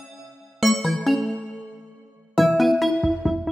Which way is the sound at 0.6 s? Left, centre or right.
Centre.